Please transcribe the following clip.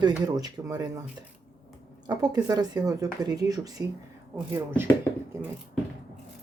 Огірочки в маринад. А поки зараз я його переріжу всі огірочки такими.